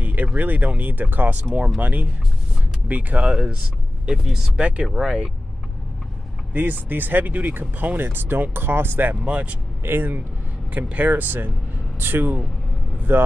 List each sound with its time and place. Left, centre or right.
0.0 s a sound: right
0.4 s speech: right
3.3 s speech: right
4.2 s speech: centre
4.6 s speech: right
4.8 s speech: centre
6.5 s speech: right
9.1 s speech: right
9.8 s speech: right
10.7 s speech: right
13.1 s speech: right